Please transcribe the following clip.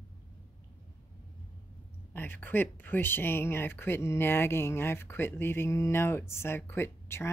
I've quit pushing, I've quit nagging, I've quit leaving notes, I've quit trying.